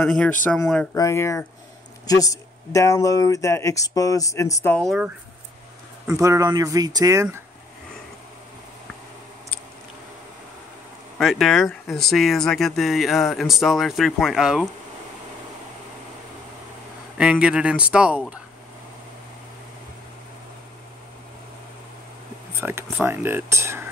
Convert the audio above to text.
In here somewhere, right here. Just download that Xposed installer and put it on your V10. Right there, you see as I get the installer 3.0 and get it installed. If I can find it.